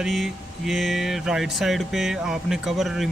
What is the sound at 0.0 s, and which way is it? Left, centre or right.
Speech, centre.